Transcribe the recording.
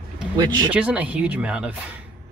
Which isn't a huge amount of